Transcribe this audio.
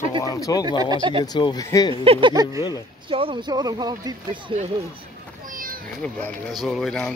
What I'm talking about, once you get to over here, it's gonna get realer. Show them how deep this hill is. Forget about it. That's all the way down.